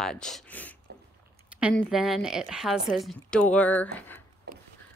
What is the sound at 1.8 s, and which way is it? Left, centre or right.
A woman's voice, centre.